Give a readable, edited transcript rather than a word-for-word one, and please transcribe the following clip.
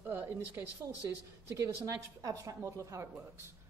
in this case forces, to give us an abstract model of how it works.